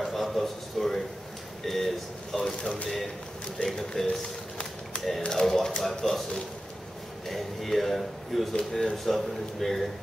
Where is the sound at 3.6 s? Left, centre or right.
Centre.